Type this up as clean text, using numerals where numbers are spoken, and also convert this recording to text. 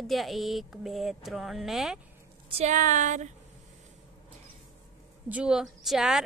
1, 2, 3 ને 4. જુઓ, 4.